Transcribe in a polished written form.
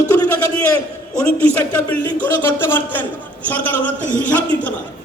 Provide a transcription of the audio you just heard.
কোটি টাকা দিয়ে উনি দুই চারটা বিল্ডিং করে করতে পারতেন, সরকার ওনার থেকে হিসাব নিত না।